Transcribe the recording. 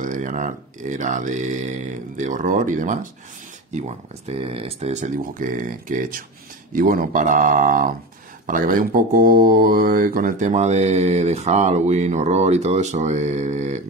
De DeviantArt era de horror y demás. Y bueno, este es el dibujo que he hecho. Y bueno, para que vaya un poco con el tema de Halloween, horror y todo eso,